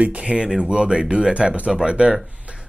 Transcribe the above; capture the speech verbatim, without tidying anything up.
Can and will they do that type of stuff right there?